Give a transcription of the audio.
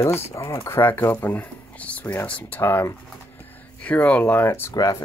I'm gonna crack open, since we have some time. Hero Alliance Graphic.